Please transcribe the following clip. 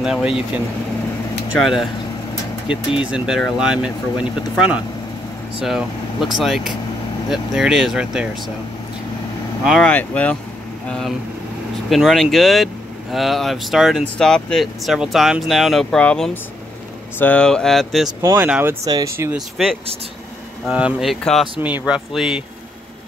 That way you can try to get these in better alignment for when you put the front on. So looks like, yep, there it is right there. So all right, well, it's been running good. I've started and stopped it several times now, no problems. So at this point, I would say she was fixed. It cost me roughly